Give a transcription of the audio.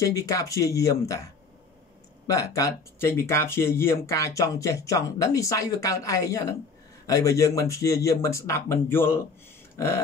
ចេញពីការព្យាយាមតា បាទ កើតចេញពីការព្យាយាម ការចង់ចេះចង់ដឹង និស័យវាកើតឯងហ្នឹងហើយ។ បើយើងមិនព្យាយាម មិនស្ដាប់ មិនយល់។